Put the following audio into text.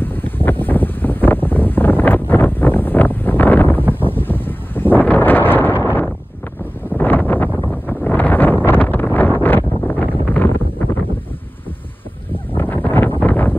(no speech)